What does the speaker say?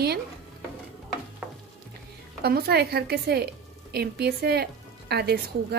Bien, vamos a dejar que se empiece a desjugar.